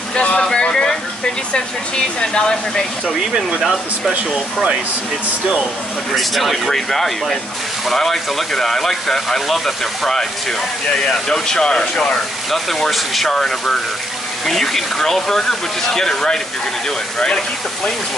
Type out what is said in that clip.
Just the burger, 50 cents for cheese, and $1 for bacon. So even without the special price, it's still a great value. It's still a great value. But I like to look at that. I like that. I love that they're fried too. Yeah. No char. No char. Nothing worse than char in a burger. I mean, you can grill a burger, but just get it right if you're going to do it, right? You got to keep the flames low.